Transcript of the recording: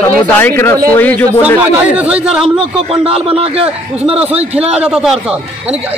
सामुदायिक रसोई जो बोले, सामुदायिक रसोई सर, हम लोग को पंडाल बना के उसमें रसोई खिलाया जाता था हर साल, यानी।